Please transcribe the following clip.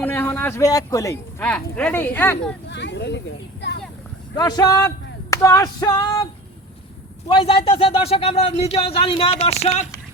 এখন আসবে এক কলেই। হ্যাঁ, রেডি, এক। দর্শক, দর্শক কই যাইতেছে দর্শক আমরা নিজেও জানি না দর্শক।